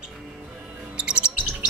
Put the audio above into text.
(no speech)